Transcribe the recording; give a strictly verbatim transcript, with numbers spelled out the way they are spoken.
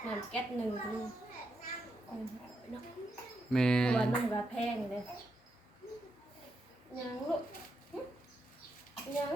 น้ำแก๊สหนึ่งลูก หนึ่งหอยเนาะ แม่ เพราะว่านมก็แพงเลย ยังลูกหึ ยัง